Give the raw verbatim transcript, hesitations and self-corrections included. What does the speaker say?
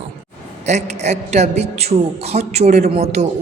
এক একটা বিচ্ছু খচ্চরের মতো।